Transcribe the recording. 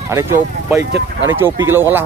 អានេះចូល3ចិត្តអានេះចូល2គីឡូកន្លះ។